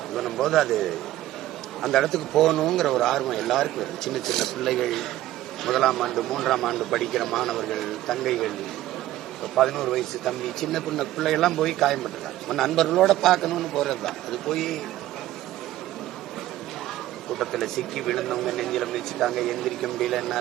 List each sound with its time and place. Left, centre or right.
0.2 s speech: centre
9.6 s speech: centre
17.3 s speech: centre